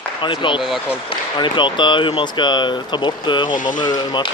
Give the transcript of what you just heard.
Har ni pratat hur man ska ta bort honom ur matchen?